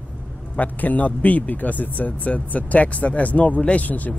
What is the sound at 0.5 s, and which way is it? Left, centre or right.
Speech, left.